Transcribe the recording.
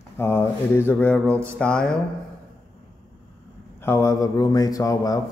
It is a railroad style. However, roommates are welcome.